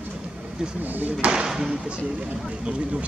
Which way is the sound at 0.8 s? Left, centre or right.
Right.